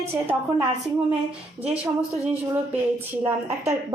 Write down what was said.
তখন নার্সিংহোমে যে সমস্ত জিনিসগুলো পেয়েছিলাম, একটা।